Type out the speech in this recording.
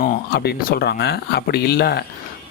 அப்படின்னு சொல்கிறாங்க. அப்படி இல்லை.